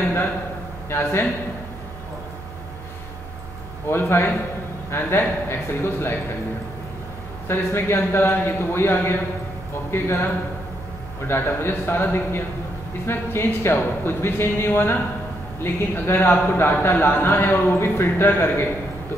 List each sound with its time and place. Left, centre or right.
0.8 s speech: left
3.8 s speech: left
7.4 s speech: left